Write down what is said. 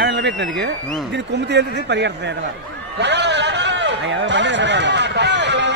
నిలబెట్టినందుకు దీన్ని కొమ్ము తేలుతుంది, పరిగెడుతుంది. బండి.